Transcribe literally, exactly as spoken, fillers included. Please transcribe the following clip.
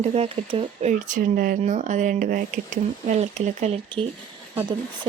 രണ്ട് പാക്കറ്റ് മേടിച്ചിട്ടുണ്ടായിരുന്നു. അത് രണ്ട് പാക്കറ്റും വെള്ളത്തിൽ കലക്കി അതും.